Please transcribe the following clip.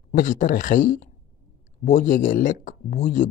Ba ci tarixa yi, boo jegee lekk boo.